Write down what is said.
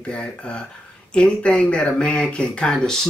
That anything that a man can kind of